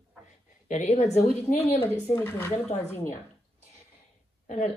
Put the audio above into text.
يعني يا اما تزودي 2 يا اما تقسمي 2 زي ما انتوا عايزين يعني. أنا.